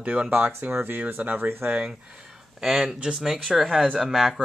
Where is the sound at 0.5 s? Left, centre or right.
Right.